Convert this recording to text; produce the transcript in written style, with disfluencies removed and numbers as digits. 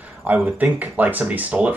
I would think like somebody stole it.